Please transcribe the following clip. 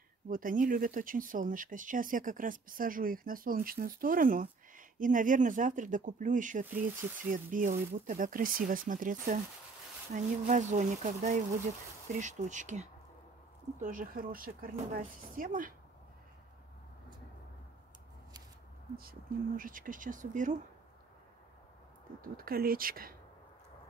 Вот они любят очень солнышко. Сейчас я как раз посажу их на солнечную сторону. И, наверное, завтра докуплю еще третий цвет, белый. Будет тогда красиво смотреться они в вазоне, когда их будет три штучки. Ну, тоже хорошая корневая система. Вот немножечко сейчас уберу. Тут вот колечко.